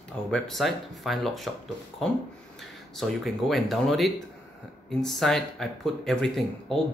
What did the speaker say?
Our website, finelockshop.com. So you can go and download it. Inside, I put everything, all